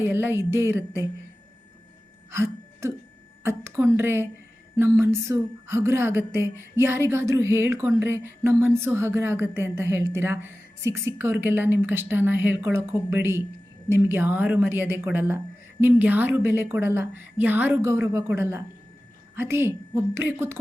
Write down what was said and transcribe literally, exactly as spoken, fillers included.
ಎಲ್ಲ ಇದ್ದೇ ಇರುತ್ತೆ. ಹತ್ತು ಹತ್ಕೊಂಡ್ರೆ ನಮ್ಮ ಮನಸ್ಸು ಹಗುರ ಆಗುತ್ತೆ, ಯಾರಿಗಾದರೂ ಹೇಳ್ಕೊಂಡ್ರೆ ನಮ್ಮ ಮನಸ್ಸು ಹಗುರ ಆಗುತ್ತೆ ಅಂತ ಹೇಳ್ತೀರಾ? ಸಿಕ್ಕ ಸಿಕ್ಕವ್ರಿಗೆಲ್ಲ ನಿಮ್ಮ ಕಷ್ಟನ ಹೇಳ್ಕೊಳ್ಳೋಕೆ ಹೋಗಬೇಡಿ. ನಿಮ್ಗೆ ಯಾರೂ ಮರ್ಯಾದೆ ಕೊಡಲ್ಲ, ನಿಮ್ಗೆ ಯಾರೂ ಬೆಲೆ ಕೊಡಲ್ಲ, ಯಾರೂ ಗೌರವ ಕೊಡಲ್ಲ. ಅದೇ ಒಬ್ಬರೇ ಕೂತ್ಕೊಂಡು.